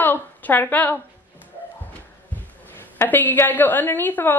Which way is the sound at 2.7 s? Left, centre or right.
Left.